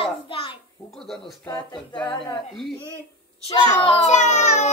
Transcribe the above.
Ugodan ostatak dana i Ćao!